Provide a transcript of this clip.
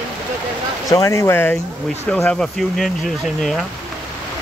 So anyway, we still have a few ninjas in there.